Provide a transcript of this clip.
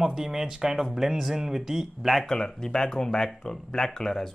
Of the image kind of blends in with the black color, the background black color as